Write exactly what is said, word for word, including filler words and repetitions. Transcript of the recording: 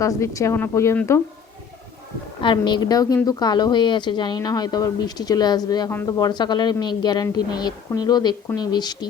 দিচ্ছে এখনও পর্যন্ত। আর মেঘটাও কিন্তু কালো হয়ে আছে, জানি না হয়তো আবার বৃষ্টি চলে আসবে। এখন তো বর্ষাকালের মেঘ গ্যারান্টি নেই, এক্ষুনি রোদ এক্ষুনি বৃষ্টি।